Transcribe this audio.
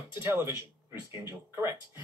To television. Bruce Gyngell. Correct.